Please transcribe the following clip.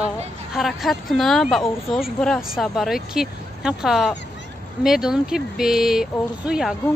Ҳаракат куна, ба орзуош бираса, барое ки ҳамқа медонам, ки беорзу ягон.